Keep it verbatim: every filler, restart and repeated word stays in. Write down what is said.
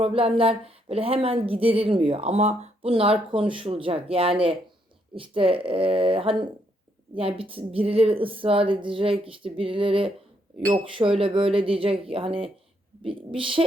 Problemler böyle hemen giderilmiyor ama bunlar konuşulacak. Yani işte e, hani yani birileri ısrar edecek, işte birileri yok şöyle böyle diyecek, hani bir, bir şey.